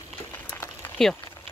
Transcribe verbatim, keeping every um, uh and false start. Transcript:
Here.